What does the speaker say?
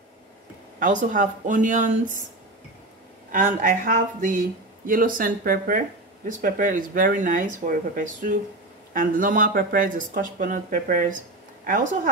I also have onions, and I have the yellow scent pepper. This pepper is very nice for a pepper soup, and the normal peppers, the scotch bonnet peppers. I also have